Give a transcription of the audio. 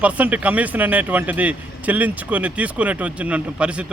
Percent commission అనేటువంటిది చెల్లించుకొని తీసుకునేటువంటి పరిస్థితి.